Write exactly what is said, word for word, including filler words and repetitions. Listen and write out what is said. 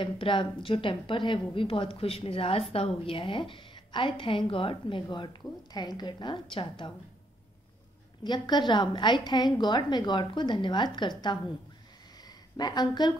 Tempera जो temper है वो भी बहुत खुश मिजाज सा हो गया है। I thank God, मैं गॉड को thank करना चाहता हूँ या कर रहा हूँ। I thank God, मैं गॉड को धन्यवाद करता हूँ। My uncle.